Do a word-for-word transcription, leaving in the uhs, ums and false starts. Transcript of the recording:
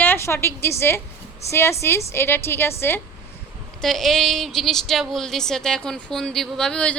সঠিক দিছে, সিয়াসিস, এটা ঠিক আছে। তো এই জিনিসটা ভুল দিছে। তো এখন ফোন দিব ভাবি ওই।